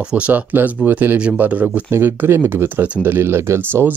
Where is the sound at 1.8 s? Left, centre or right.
Right.